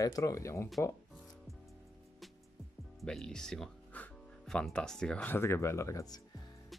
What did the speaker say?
Retro, vediamo un po'. Bellissima, fantastica, guardate che bella, ragazzi.